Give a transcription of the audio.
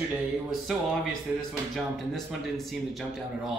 It was so obvious that this one jumped and this one didn't seem to jump down at all.